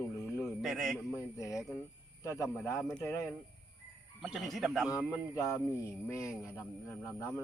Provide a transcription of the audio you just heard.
เลย แต่แรก ไม่แต่แรกกันถ้าธรรมดาไม่ได้ได้ มันจะมีสีดำ มามันจะมีแมงอะดำดำดำดำ.